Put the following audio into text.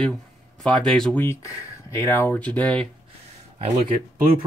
5 days a week, 8 hours a day. I look at blueprints.